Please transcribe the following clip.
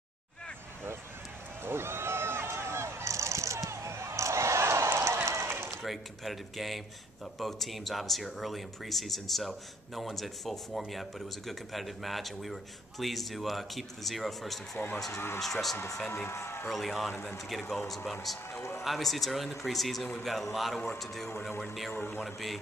Great competitive game. Both teams obviously are early in preseason, so no one's at full form yet, but it was a good competitive match, and we were pleased to keep the zero first and foremost, as we've been stressing defending early on, and then to get a goal was a bonus. Obviously, it's early in the preseason. We've got a lot of work to do. We're nowhere near where we want to be.